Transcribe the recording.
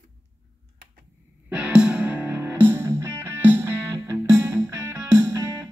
(no speech)